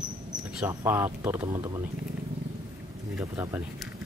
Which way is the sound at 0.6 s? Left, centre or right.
Centre.